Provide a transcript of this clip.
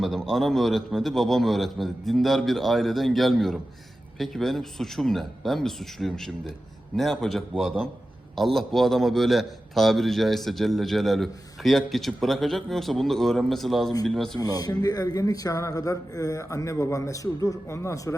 Anam öğretmedi, babam öğretmedi. Dindar bir aileden gelmiyorum. Peki benim suçum ne? Ben mi suçluyum şimdi? Ne yapacak bu adam? Allah bu adama böyle tabiri caizse Celle Celaluhu kıyak geçip bırakacak mı yoksa bunu da öğrenmesi lazım, bilmesi mi lazım? Şimdi ergenlik çağına kadar anne baba mesuldur. Ondan sonra